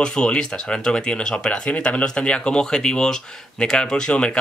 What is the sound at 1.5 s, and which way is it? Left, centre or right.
Speech, left.